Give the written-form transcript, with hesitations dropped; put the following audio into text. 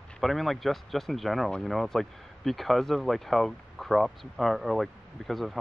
But I mean, like just in general, you know, it's like because of like how cropped or like because of how